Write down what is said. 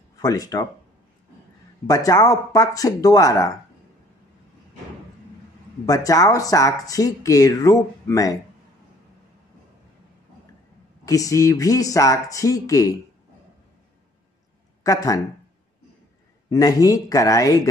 Full stop. बचाव पक्ष द्वारा बचाव साक्षी के रूप में किसी भी साक्षी के कथन नहीं कराए।